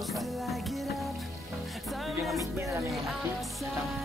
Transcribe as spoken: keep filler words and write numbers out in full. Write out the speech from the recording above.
Tujuan kami sini adalah mengamati tentang.